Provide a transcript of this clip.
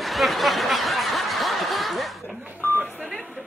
Представляете?